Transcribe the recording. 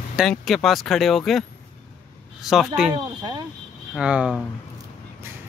Tank के पास खड़े होके सॉफ्टी। हाँ।